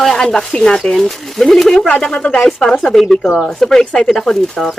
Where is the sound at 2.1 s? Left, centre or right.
Left.